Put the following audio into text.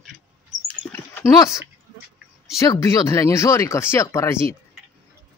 Нос! Всех бьет, глянь, и Жорика, всех паразит.